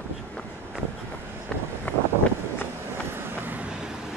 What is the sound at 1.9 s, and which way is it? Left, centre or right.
Vehicle, left.